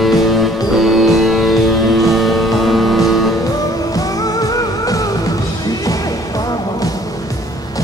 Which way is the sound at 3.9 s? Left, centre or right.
Left.